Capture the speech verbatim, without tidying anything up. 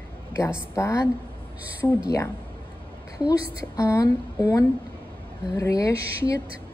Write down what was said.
Gaspard Sudia, pust an on reușit.